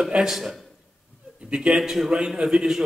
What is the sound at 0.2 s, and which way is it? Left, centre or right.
Speech, centre.